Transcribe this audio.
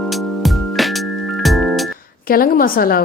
கிழங்கு மசாலா.